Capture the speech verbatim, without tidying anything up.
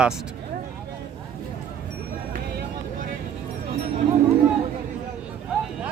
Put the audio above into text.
Last.